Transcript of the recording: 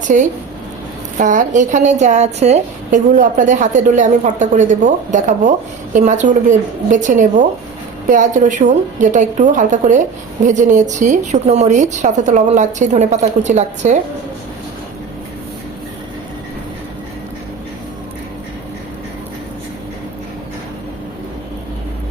আর এখানে যা আছে এগুলো আপনাদের হাতে ডলে আমি ভর্তা করে দেব, দেখাবো। এই মাছগুলো বেছে নেব। পেঁয়াজ রসুন যেটা একটু হালকা করে ভেজে নিয়েছি, শুকনো মরিচ, সাথে তো লবণ লাগছে, ধনে পাতা কুচি লাগছে।